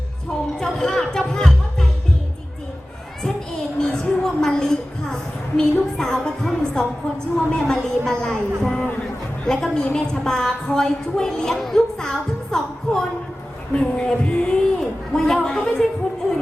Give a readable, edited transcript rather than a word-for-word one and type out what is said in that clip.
ชมเจ้าภาพเจ้าภาพเขาใจดีจริงๆ ฉันเองมีชื่อว่ามะลิค่ะ มีลูกสาวกับเขาอยู่สองคนชื่อว่าแม่มาลีมาลัย จ้า และก็มีแม่ชบาคอยช่วยเลี้ยงลูกสาวทั้งสองคน แหมพี่ ว่ายังไง เราก็ไม่ใช่คนอื่น